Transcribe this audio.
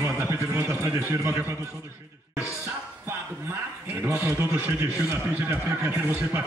Volta, Peter, volta pra descer, uma produção do Cheio de Safado, marrento. No produto cheio de fio na pista de África, tem você para.